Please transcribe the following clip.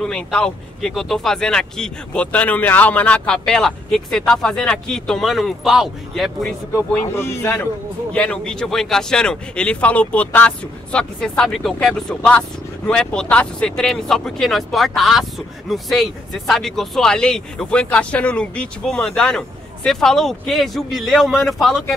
Instrumental, que que eu tô fazendo aqui? Botando minha alma na capela. Que que cê tá fazendo aqui? Tomando um pau. E é por isso que eu vou improvisando. E é no beat eu vou encaixando. Ele falou potássio, só que cê sabe que eu quebro seu baço. Não é potássio, cê treme só porque nós porta aço. Não sei, cê sabe que eu sou a lei. Eu vou encaixando no beat, vou mandando. Cê falou o quê? Jubileu, mano, falou que é